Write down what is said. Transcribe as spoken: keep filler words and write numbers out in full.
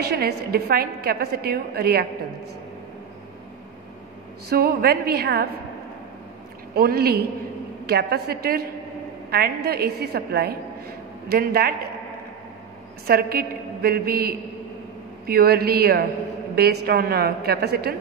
Question is, define capacitive reactance. So when we have only capacitor and the A C supply, then that circuit will be purely uh, based on uh, capacitance.